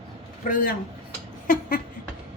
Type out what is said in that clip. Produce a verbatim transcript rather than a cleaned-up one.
เปลือง